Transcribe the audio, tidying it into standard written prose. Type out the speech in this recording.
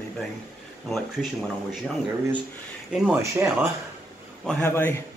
Being an electrician when I was younger, is in my shower I have a